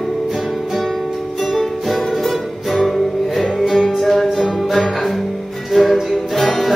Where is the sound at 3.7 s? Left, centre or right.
Centre.